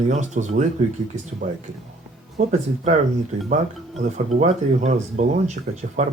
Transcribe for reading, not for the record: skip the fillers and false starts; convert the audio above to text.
Знайомство з великою кількістю байкерів. Хлопець відправив мені той бак, але фарбувати його з балончика чи фарбою.